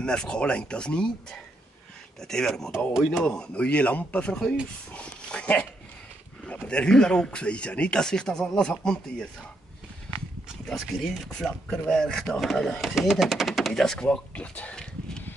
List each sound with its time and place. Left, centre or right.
0.0 s speech: centre
2.2 s speech: centre; by 4.3 s left
4.3 s speech: centre
4.9 s dog: left
6.4 s speech: left
10.1 s horse: left
10.7 s speech: centre
12.9 s speech: centre
13.7 s speech: centre
14.3 s a sound: left